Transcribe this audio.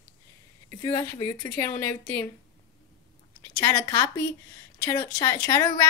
If you guys have a YouTube channel and everything, try to copy, try to rap.